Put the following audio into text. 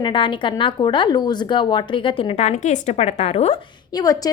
తినడానికన్నా కూడా లూజ్గా వాటరీగా తినడానికి ఇష్టపడతారు. ఇవి వచ్చే.